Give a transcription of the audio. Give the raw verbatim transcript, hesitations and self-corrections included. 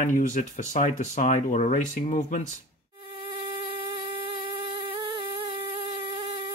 Use it for side to side or erasing movements.